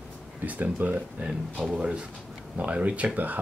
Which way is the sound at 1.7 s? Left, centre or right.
Right.